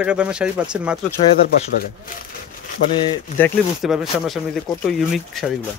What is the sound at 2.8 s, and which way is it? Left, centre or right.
Speech, centre.